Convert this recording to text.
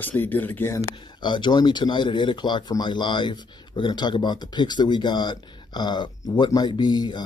Sneed did it again. Join me tonight at 8 o'clock for my live. We're going to talk about the picks that we got, what might be.